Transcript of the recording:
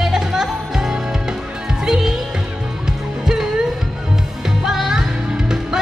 いいたします。3、2、1。